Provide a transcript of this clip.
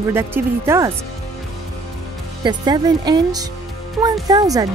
Productivity task. The 7-inch 1000